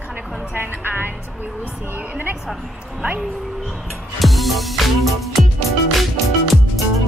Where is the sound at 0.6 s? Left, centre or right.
Right.